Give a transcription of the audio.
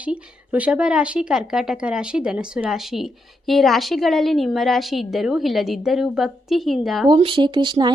ವೃಷಭ ರಾಶಿ, ಕರ್ಕಾಟಕ ರಾಶಿ, ಧನಸ್ಸು ರಾಶಿ. ಈ ರಾಶಿಗಳಲ್ಲಿ ನಿಮ್ಮ ರಾಶಿ ಇದ್ದರೂ ಇಲ್ಲದಿದ್ದರೂ ಭಕ್ತಿಯಿಂದ ಓಂ ಶ್ರೀ ಕೃಷ್ಣ.